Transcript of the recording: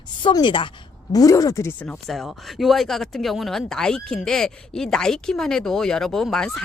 쏩니다. 무료로 드릴 수는 없어요. 요 아이가 같은 경우는 나이키인데 이 나이키만 해도 여러분.